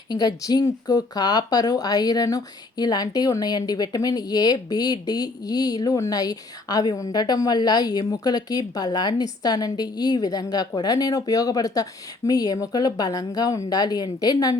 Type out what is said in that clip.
ఇంకా zinc, కాపరు, iron ఇలాంటివి ఉన్నాయండి. Vitamin A, B, D, ఈలు ఉన్నాయి. అవి ఉండటం వల్ల ఎముకలకి బలాన్ని ఇస్తానండి. ఈ విధంగా కూడా నేను ఉపయోగపడతా. మీ ఎముకలు బలంగా ఉండాలి అంటే నన్ను.